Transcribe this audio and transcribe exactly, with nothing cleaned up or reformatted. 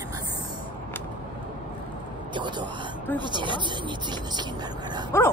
ます。ってことは、どういうこと？いちがつに次の試験があるから。あら。